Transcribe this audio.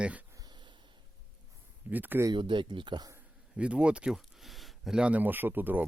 Відкрию декілька відводків, глянемо, що тут робиться.